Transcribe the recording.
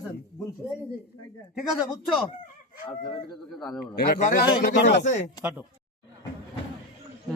ঠিক আছে, বুঝছো? আর ঘরে আর কোনো কিছু আছে? কাটো।